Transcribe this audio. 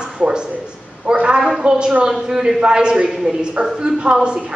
Forces, or agricultural and food advisory committees, or food policy